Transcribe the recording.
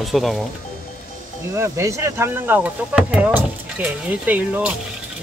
벌써 담아? 이거 매실을 담는 거하고 똑같아요. 이렇게 1대1로.